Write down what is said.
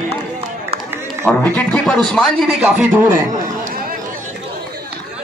और wicket keeper Usman जी भी काफी दूर हैं।